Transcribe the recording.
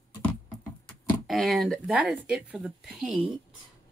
And that is it for the paint.